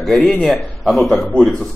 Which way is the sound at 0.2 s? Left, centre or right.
Centre.